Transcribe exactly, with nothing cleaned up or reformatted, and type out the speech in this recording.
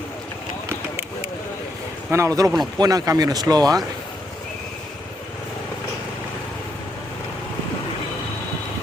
வேணா அவ்வளோ தூரம் போகணும், போய் நான் காமிக்கிறேன் ஸ்லோவாக.